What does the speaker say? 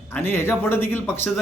आणि ह्याच्या पुढे देखील पक्षाचा.